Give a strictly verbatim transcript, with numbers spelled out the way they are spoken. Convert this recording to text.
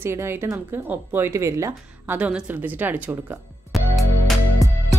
സൈഡായിട്ട് നമുക്ക് ഒപ്പമായിട്ട് വരില്ല. അതൊന്ന് ശ്രദ്ധിച്ചിട്ട് അടിച്ചു കൊടുക്കുക.